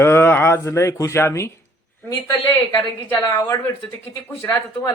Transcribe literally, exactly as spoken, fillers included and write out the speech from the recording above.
आज लय खुश आहे आम्ही. मी तर लय, कारण की ज्याला अवॉर्ड भेटतो ते किती खुश राहतो तुम्हाला.